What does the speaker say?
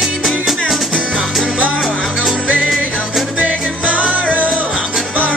In your mouth. I'm gonna borrow, I'm gonna beg, I'm gonna beg and borrow. I'm gonna borrow.